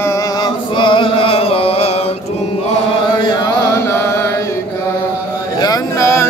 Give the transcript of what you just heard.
صلوات الله عليك. Ya.